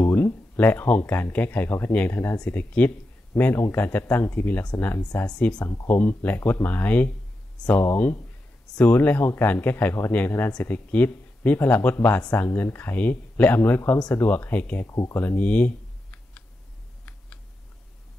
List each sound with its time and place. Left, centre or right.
0.1 s speech: left
5.2 s speech: centre
5.9 s speech: left
8.7 s speech: left
14.9 s speech: left
15.1 s computer keyboard: left